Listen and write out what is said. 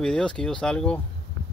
Videos que yo salgo.